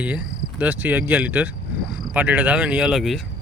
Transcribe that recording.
10થી 11 litre પાટેડા આવે ને એ અલગ છે.